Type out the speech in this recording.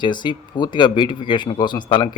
చేసి పూర్తిగా బ్యూటిఫికేషన్ కోసం స్థలం.